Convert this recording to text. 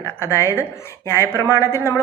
അതായത് ന്യായപ്രമാണത്തിൽ നമ്മൾ